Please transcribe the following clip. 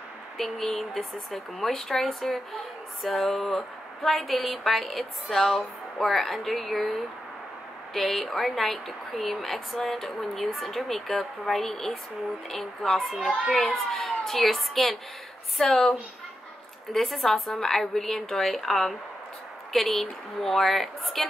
Thinking this is like a moisturizer, so apply daily by itself or under your day or night cream. Excellent when used under makeup, providing a smooth and glossy appearance to your skin. So this is awesome. I really enjoy getting more skin.